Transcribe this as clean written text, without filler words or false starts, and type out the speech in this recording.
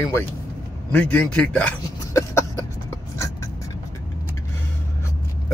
Way. Me getting kicked out.